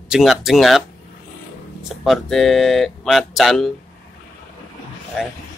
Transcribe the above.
Jengat-jengat seperti macan.